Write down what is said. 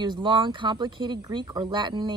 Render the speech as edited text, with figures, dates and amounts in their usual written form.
Used long, complicated Greek or Latin names.